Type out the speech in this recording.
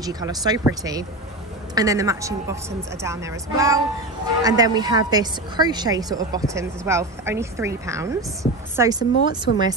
Colour, so pretty. And then the matching bottoms are down there as well. And then we have this crochet sort of bottoms as well for only £3. So some more swimwear.